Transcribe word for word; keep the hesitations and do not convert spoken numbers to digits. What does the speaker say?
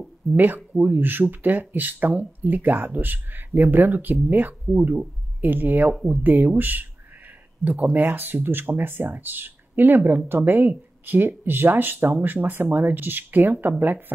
Mercúrio e Júpiter estão ligados. Lembrando que Mercúrio, ele é o deus do comércio e dos comerciantes. E lembrando também que já estamos numa semana de esquenta Black